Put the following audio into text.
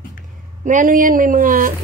May ano yan, may mga.